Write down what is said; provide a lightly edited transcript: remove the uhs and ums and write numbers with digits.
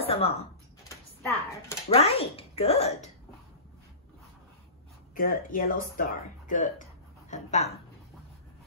什么？ Star. Right, good. Good, yellow star, good，很棒。